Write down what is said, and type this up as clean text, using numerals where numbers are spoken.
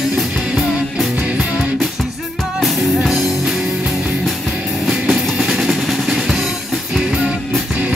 She's in my head.